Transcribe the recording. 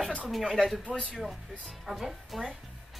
Je le trouve mignon, il a de beaux yeux en plus. Ah bon? Ouais.